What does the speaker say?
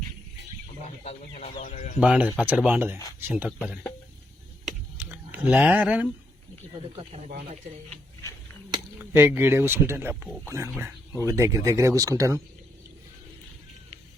బాగుంటది పచ్చడి, బాగుంటది చింతకు పచ్చడి. లేరా ఏ గీడే కూసుకుంటాను, లే పోకున్నాను కూడా ఒక దగ్గర దగ్గరే కూసుకుంటాను.